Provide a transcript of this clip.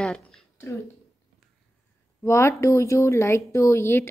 Truth. What do you like to eat?